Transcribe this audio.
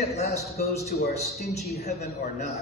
At last goes to our stingy heaven or not.